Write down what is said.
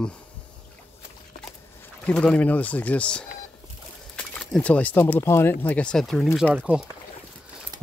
People don't even know this exists until I stumbled upon it, like I said, through a news article.